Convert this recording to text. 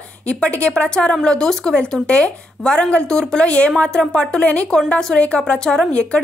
ఇప్పటికే ప్రచారంలో దూసుకు వెళ్తుంటే వరంగల్ తూర్పులో ఏమాత్రం పట్టులేని కొండా సురేఖ ప్రచారం ఎక్కడి